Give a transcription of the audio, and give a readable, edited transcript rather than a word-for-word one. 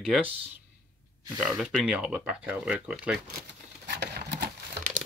Yes. Okay, let's bring the artwork back out very quickly.